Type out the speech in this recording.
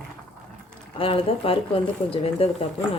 அதனால தான் பருப்பு வந்து கொஞ்சம் வெந்ததுக்கப்புறம்.